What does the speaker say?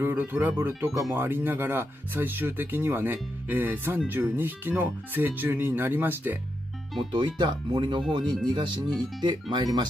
ろいろトラブルとかもありながら、最終的にはね、32匹の成虫になりまして、元いた森の方に逃がしに行ってまいりました。